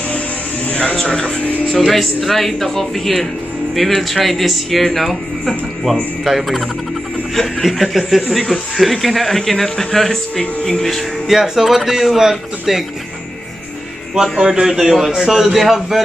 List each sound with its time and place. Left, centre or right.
0.7 s a sound: left
1.0 s speech: centre
2.2 s speech: centre
7.6 s speech: centre
10.4 s speech: left
10.8 s speech: centre
11.2 s speech: centre
14.1 s speech: centre